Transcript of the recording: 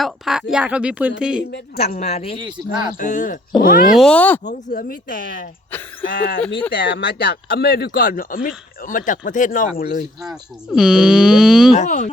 พระย่าเขามีพื้นที่ สั่งมาดิ 25ถุง เออ โอ้โห ของเสือมีแต่มาจากอเมริกันมาจากประเทศนอกหมดเลย 25ถุง อืม